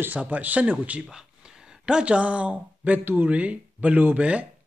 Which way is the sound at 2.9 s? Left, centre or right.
Right.